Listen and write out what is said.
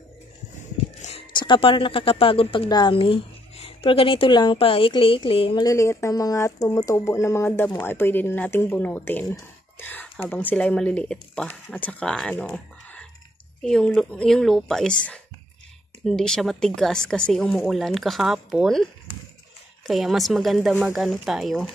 Tsaka parang nakakapagod pagdami. Pero ganito lang, pa ikli-ikli, maliliit na mga tumutubo na mga damo ay pwede na nating bunutin habang sila ay maliliit pa. At saka ano, yung lupa is hindi siya matigas kasi umuulan kahapon. Kaya mas maganda mag ano tayo.